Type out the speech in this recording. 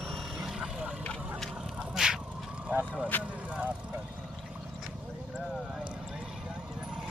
వాస్తవం. ఇక్కడ.